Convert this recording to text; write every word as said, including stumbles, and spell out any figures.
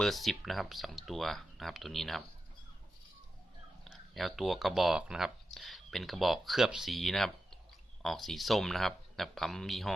บอร์สิบนะครับสองตัวนะครับตัวนี้นะครับ แล้วตัวกระบอกนะครับ เป็นกระบอกเคลือบสีนะครับ ออกสีส้มนะครับนะปั๊มยี่ห้อ